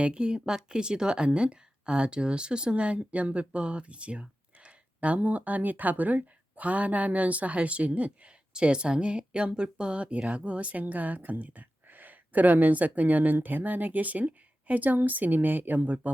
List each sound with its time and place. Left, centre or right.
0.0 s a woman's voice: right
8.5 s speech: right